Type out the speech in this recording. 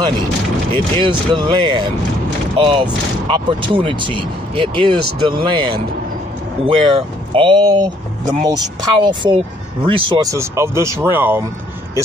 Honey. It is the land of opportunity. It is the land where all the most powerful resources of this realm is.